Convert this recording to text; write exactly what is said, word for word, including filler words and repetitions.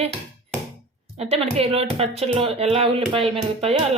అంటే మనకి రోటి పచ్చళ్ళు ఎలా ఉల్లిపాయలు మెదుగుతాయో అలా.